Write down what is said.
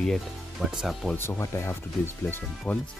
Create WhatsApp polls. So what I have to do is place on polls.